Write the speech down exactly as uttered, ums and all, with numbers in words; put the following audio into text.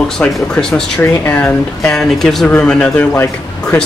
Looks like a Christmas tree, and and it gives the room another like Christmas.